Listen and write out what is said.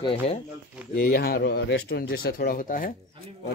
है ये यहाँ रेस्टोरेंट जैसा थोड़ा होता है। और।